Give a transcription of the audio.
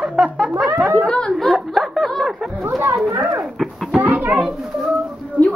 Keep going. Look, look, look. Hold on, Mom. You.